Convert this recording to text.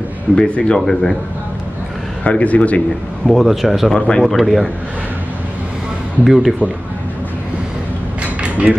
Basic joggers हैं, हर किसी को चाहिए। बहुत अच्छा है सर, बहुत बढ़िया, ब्यूटीफुल। ये।